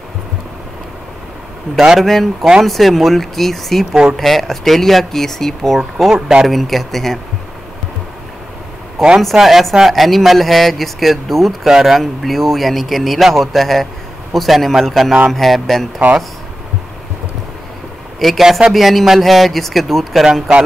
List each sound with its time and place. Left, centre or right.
1.8 s speech: centre
2.0 s speech: centre
3.9 s speech: centre
4.2 s speech: centre
9.2 s speech: centre
18.2 s speech: centre